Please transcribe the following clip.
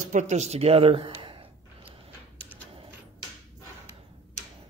Let's put this together.